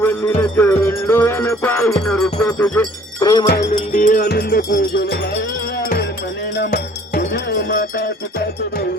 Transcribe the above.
वंदिन चरण डोळ्यान पाहिन रूप तुझे, प्रेमानंदी आनंद पूजन भावे मने नमा. तुझे माता पिता.